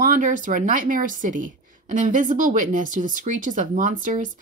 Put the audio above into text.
Wanders through a nightmarish city, an invisible witness to the screeches of monsters